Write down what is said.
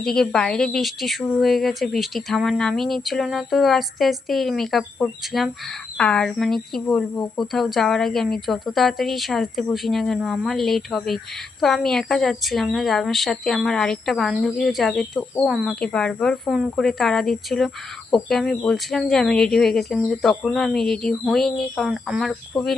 ওদিকে বাইরে বৃষ্টি শুরু হয়ে গেছে, বৃষ্টি থামার নামই নিচ্ছিল না। তো আস্তে আস্তে মেকআপ করছিলাম। আর মানে কি বলবো, কোথাও যাওয়ার আগে আমি যত তাড়াতাড়ি সাজতে বসি না কেন আমার লেট হবেই। তো আমি একা যাচ্ছিলাম না, আমার সাথে আমার আরেকটা বান্ধবীও যাবে। তো ও আমাকে বারবার ফোন করে তাড়া দিচ্ছিলো। ওকে আমি বলছিলাম যে আমি রেডি হয়ে গেছিলাম, কিন্তু তখনও আমি রেডি হইনি, কারণ আমার খুবই।